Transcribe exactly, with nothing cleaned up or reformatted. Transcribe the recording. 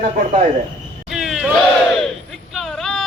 ಕೊಡ್ತಾ ಇದೆ. ಧಿಕ್ಕಾರ.